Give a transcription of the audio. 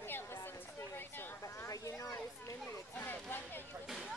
Can't listen to it right now. But you know, it's limited. Okay, why can't you listen?